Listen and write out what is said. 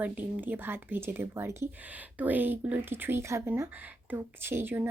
আর ডিম দিয়ে ভাত ভেজে দেবো আর কি। তো এইগুলোর কিছুই খাবে না, তো সেই জন্য।